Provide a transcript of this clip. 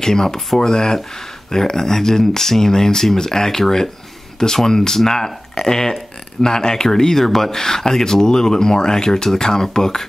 Came out before that. They didn't seem as accurate. This one's not accurate either, but I think it's a little bit more accurate to the comic book.